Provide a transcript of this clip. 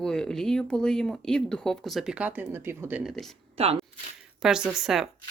Олією полиємо і в духовку запікати на півгодини десь. Так, перш за все,